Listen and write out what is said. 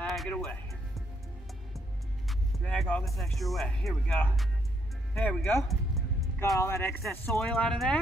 Drag it away. Drag all this extra away. Here we go. There we go. Got all that excess soil out of there.